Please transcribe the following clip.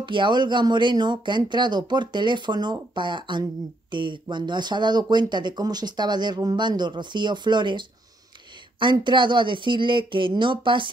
Propia Olga Moreno, que ha entrado por teléfono ante cuando se ha dado cuenta de cómo se estaba derrumbando Rocío Flores, ha entrado a decirle que no pase.